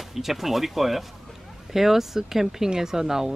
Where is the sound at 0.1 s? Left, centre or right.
Centre.